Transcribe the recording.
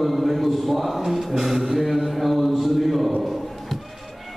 Nicholas Lawton, and number 10, Alan Cedillo.